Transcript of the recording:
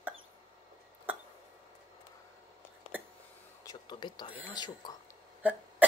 ちょっとベッドあげましょうか。